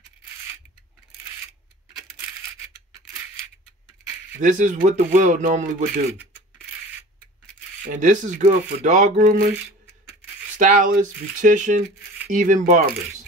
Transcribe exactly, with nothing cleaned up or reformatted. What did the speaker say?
This is what the wheel normally would do. And this is good for dog groomers, stylists, beautician, even barbers.